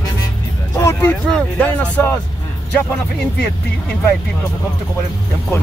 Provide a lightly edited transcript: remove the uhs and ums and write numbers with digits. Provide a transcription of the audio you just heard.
Old people, dinosaurs. Japan have to invite people to come take over them country.